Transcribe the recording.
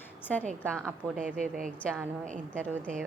సరిగ్గా అప్పుడే వివేక్, జాను ఇద్దరూ.